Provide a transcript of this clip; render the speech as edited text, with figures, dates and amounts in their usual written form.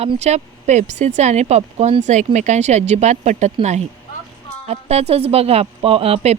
आमच्या पेप्सीचं आणि पॉपकॉर्नचं एकमेकांशी अजिबात पटत नाही. आत्ताचंच बघा.